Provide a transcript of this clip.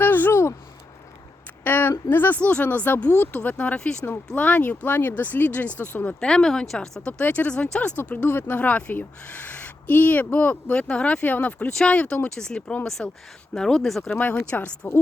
Покажу незаслужено забуту в етнографічному плані, у плані досліджень стосовно теми гончарства. Тобто я через гончарство прийду в етнографію. Бо етнографія, вона включає в тому числі промисел народний, зокрема й гончарство.